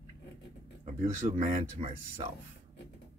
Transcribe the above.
Abusive man to myself.